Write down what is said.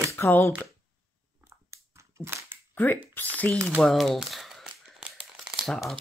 It's called Gripsy World. So I'll